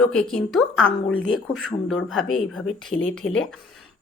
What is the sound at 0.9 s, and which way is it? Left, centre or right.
Speech, left.